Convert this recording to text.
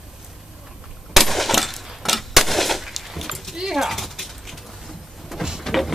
Yeehaw!